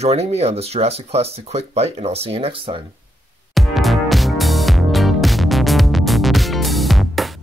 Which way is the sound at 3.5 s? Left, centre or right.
Centre.